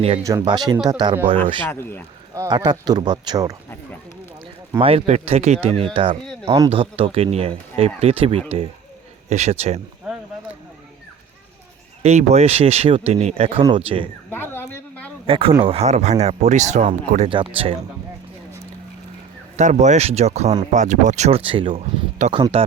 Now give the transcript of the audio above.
একজন বাসিন্দা, তার বয়স 78 বছর। মায়ের পেট থেকেই তিনি তার অন্ধত্বকে নিয়ে এই পৃথিবীতে এসেছেন। এই বয়সে এসেও তিনি এখনও হাড় ভাঙা পরিশ্রম করে যাচ্ছেন। তার বয়স যখন 5 বছর ছিল তখন তার।